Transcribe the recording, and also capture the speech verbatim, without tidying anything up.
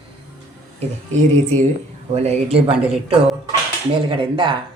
ಇದೆ. ಈ ರೀತಿ ಒಲೆ ಇಡ್ಲಿ ಬಾಂಡೆಲಿಟ್ಟು ಮೇಲ್ಗಡೆಯಿಂದ.